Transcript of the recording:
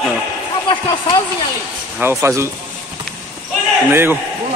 Não. Eu vou ficar sozinho ali. Raul faz o nego.